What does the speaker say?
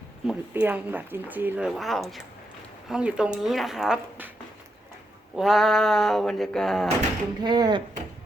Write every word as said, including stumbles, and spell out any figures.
เหมือนเตียงแบบจีนๆเลยว้าว ห้องอยู่ตรงนี้นะครับ ว้าวบรรยากาศกรุงเทพ